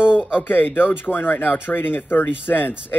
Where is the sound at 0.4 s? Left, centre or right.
Left.